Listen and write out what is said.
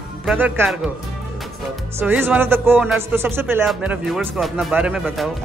Brother Cargo. So he is one of the co-owners. तो सबसे पहले आप मेरे व्यूअर्स को अपना बारे में बताओ।